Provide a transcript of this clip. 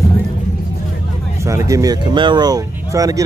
Trying to get me a Camaro. Trying to get